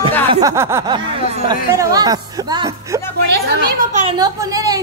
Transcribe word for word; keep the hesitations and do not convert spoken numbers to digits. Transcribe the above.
Pero va, va. Por eso mismo, para no poner en